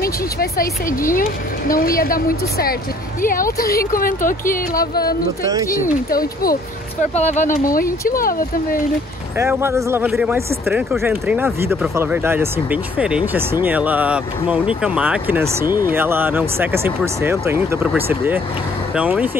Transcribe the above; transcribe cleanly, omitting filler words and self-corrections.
A gente vai sair cedinho, não ia dar muito certo. E ela também comentou que lava no tanquinho. Então, tipo, se for pra lavar na mão, a gente lava também, né? É uma das lavanderias mais estranhas que eu já entrei na vida, pra falar a verdade, assim, bem diferente, assim, ela, uma única máquina, assim, ela não seca 100% ainda, dá pra perceber. Então, enfim.